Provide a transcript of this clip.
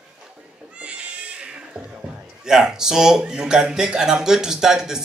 Yeah, so you can take, and I'm going to start the